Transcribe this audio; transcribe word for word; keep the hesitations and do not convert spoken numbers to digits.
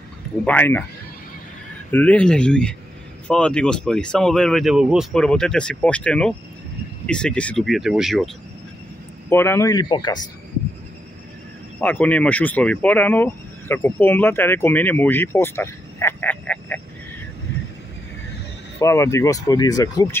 Убајна. Леле, луѓе. Фала ти, Господи. Само верувајте во Господ, работете си поштено и се ќе си добиете во животот. Порано или покасно. Ако немаш услови порано, како помлад, еве ко мене може и постар. Фала ти, Господи, за клубче.